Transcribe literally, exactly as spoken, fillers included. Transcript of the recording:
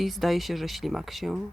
I zdaje się, że ślimak się.